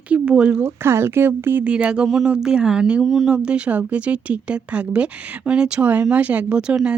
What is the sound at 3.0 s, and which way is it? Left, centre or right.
Speech, centre.